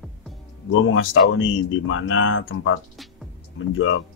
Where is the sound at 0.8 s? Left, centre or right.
Left.